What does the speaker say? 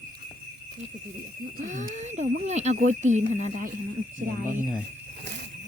ดอกมักใหญ่เอาโกยตีนหนนะได้หนนะเสียดาย บ้างไง